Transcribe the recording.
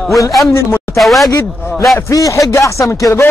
والأمن المتواجد. لا، في حجه أحسن من كده. جوه.